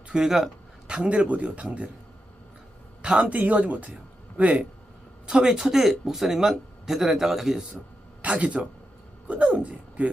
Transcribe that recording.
교회가 당대를 못 이겨, 당대를. 다음 때 이어가지 못해요. 왜? 처음에 초대 목사님만 대단했다가 약해졌어. 다 약해져. 끝나는 이제 교회가.